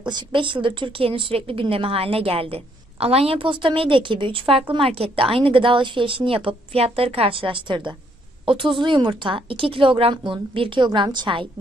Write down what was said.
Yaklaşık 5 yıldır Türkiye'nin sürekli gündemi haline geldi. Alanya Posta Medya ekibi 3 farklı markette aynı gıda alışverişini yapıp fiyatları karşılaştırdı. 30'lu yumurta, 2 kilogram un, 1 kilogram çay,